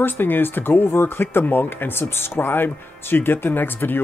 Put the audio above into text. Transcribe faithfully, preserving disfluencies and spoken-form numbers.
First thing is to go over, click the monk, and subscribe so you get the next video.